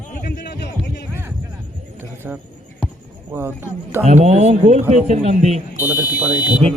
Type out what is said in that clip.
দেখা যাক। দুর্দান্ত এবং গোল পেয়েছেন গান্ধী। বলে দেখতে পারে।